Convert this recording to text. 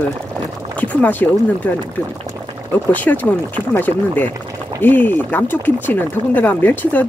깊은 맛이 없는 편 없고 쉬어지면 깊은 맛이 없는데, 이 남쪽 김치는 더군다나 멸치도.